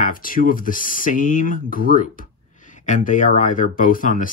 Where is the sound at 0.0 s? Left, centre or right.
Left.